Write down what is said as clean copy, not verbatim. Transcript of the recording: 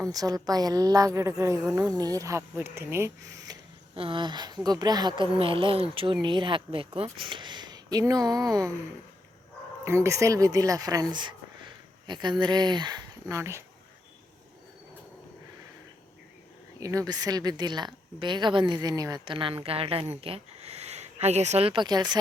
ಒಂದು ಸ್ವಲ್ಪ ಎಲ್ಲ ಗಿಡಗಳಿಗೂ ನೀರು ಹಾಕಿಬಿಡ್ತೀನಿ. ಗೊಬ್ಬರ ಹಾಕಿದ್ಮೇಲೆ ಒಂಚೂರು ನೀರು ಹಾಕಬೇಕು. ಇನ್ನೂ ಬಿಸಿಲು ಬಿದ್ದಿಲ್ಲ ಫ್ರೆಂಡ್ಸ್, ಯಾಕಂದರೆ ನೋಡಿ ಇನ್ನೂ ಬಿಸಿಲು ಬಿದ್ದಿಲ್ಲ. ಬೇಗ ಬಂದಿದ್ದೀನಿ ಇವತ್ತು ನಾನು ಗಾರ್ಡನ್ಗೆ. ಹಾಗೆ ಸ್ವಲ್ಪ ಕೆಲಸ.